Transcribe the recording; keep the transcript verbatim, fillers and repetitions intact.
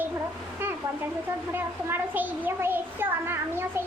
ধরো, হ্যাঁ, পঞ্চাশ বছর ধরে তোমারও সেই বিয়ে হয়ে এসছো, আমার আমিও সেই।